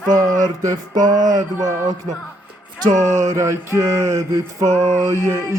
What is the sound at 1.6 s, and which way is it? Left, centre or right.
Music, right.